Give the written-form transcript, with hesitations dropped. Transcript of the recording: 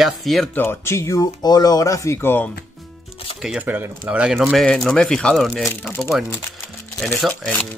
Cierto, Chi-Yu holográfico. Que yo espero que no. La verdad que no me he fijado tampoco en eso, en